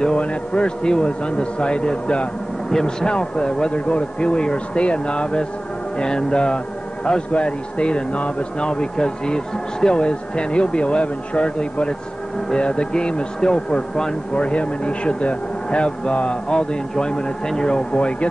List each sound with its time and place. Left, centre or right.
0.0 s speech: left